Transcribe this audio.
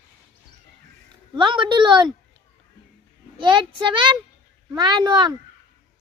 নম্বর দিলন 8791।